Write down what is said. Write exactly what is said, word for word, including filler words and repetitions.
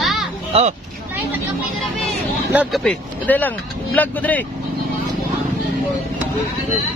Oh. Vlog kape. Dili lang. Vlog ko dire.